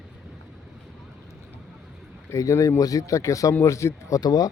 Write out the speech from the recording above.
এই জন্য এই মসজিদটা কেশব মসজিদ অথবা।